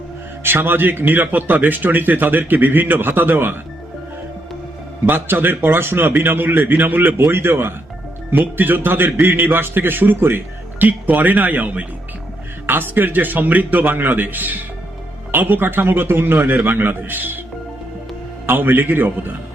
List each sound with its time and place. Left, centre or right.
0.4 s a man's voice: right
5.0 s a man's voice: right
18.4 s a man's voice: right